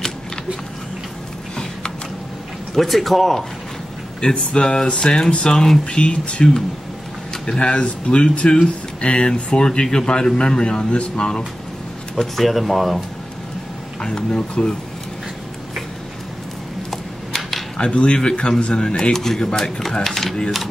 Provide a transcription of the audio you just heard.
What's it called? It's the Samsung P2. It has Bluetooth and 4 gigabyte of memory on this model. What's the other model? I have no clue. I believe it comes in an 8 gigabyte capacity as well.